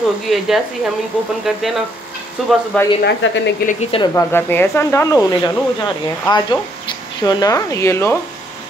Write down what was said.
हो गई है। जैसे ही हम इनको ओपन करते हैं ना, सुबह सुबह ये नाश्ता करने के लिए किचन में भाग आते हैं। ऐसा डालो उन्हें, जानो वो जा रहे हैं। आ जाओ सोना, ये लो।